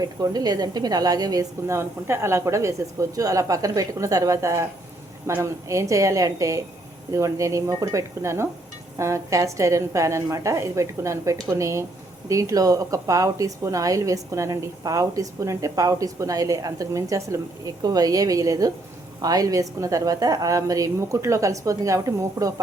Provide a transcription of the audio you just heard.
పెట్టుకోండి, లేదంటే మీరు అలాగే వేసుకుందాం అనుకుంటే అలా కూడా వేసేసుకోవచ్చు. అలా పక్కన పెట్టుకున్న తర్వాత మనం ఏం చేయాలి అంటే, ఇదిగోండి నేను ఈ మూకుడు పెట్టుకున్నాను, cast iron pan అనమాట. ఇది పెట్టుకున్నాను. పెట్టుకుని దీంట్లో ఒక పావు tea spoon oil వేసుకున్నానండి. పావు టీ స్పూన్ అంటే పావు టీ స్పూన్ ఆయిలే, అంతకు మించి అసలు ఎక్కువ వేయలేదు. ఆయిల్ వేసుకున్న తర్వాత మరి మూకుట్లో కలిసిపోతుంది కాబట్టి మూకుడు.